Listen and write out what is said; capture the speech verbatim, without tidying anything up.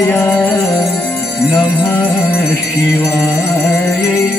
नमः शिवाय।